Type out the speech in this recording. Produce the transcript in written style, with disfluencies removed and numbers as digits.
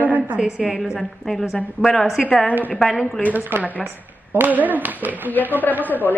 Sí, ahí los dan, ahí los dan. Bueno, sí te dan, van incluidos con la clase. Oh, ¿de veras? Sí. Y ya compramos el boleto.